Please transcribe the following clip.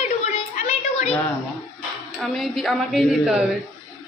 আমি একটু করি। আমাকেই দিতে হবে।